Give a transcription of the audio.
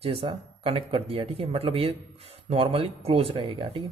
जैसा कनेक्ट कर दिया, ठीक है। मतलब ये नॉर्मली क्लोज रहेगा, ठीक है।